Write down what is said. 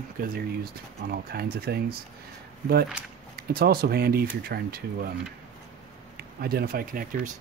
because they're used on all kinds of things. But it's also handy if you're trying to identify connectors.